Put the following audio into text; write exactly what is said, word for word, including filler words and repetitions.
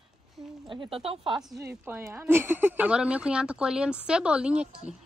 Aqui tá tão fácil de apanhar, né? Agora minha cunhada tá colhendo cebolinha aqui.